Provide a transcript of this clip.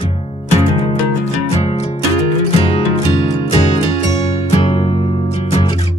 (no speech)